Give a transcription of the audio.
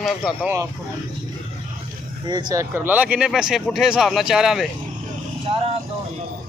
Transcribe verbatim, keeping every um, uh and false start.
मैं बताता हूँ आपको, ये चेक करो। लाला, कितने पैसे ਪੁੱਠੇ ਹਿਸਾਬ ਨਾਲ ਚਾਰਾਂ ਦੇ? ਚਾਰਾਂ ਦੋ।